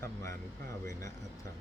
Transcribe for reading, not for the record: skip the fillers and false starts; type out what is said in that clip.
dhammānubhāvena